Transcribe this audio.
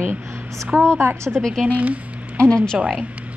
Scroll back to the beginning and enjoy.